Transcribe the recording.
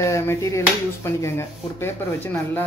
மெட்டீரியலை யூஸ் பண்ணிக்கோங்க. ஒரு பேப்பர் வச்சு நல்லா